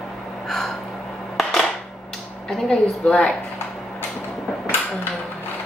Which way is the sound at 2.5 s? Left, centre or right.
Centre.